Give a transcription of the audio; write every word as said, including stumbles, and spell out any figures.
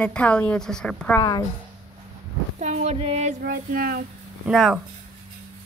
Tell you it's a surprise. Tell me what it is right now. No.